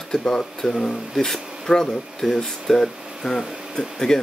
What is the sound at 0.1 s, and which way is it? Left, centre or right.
Speech, centre.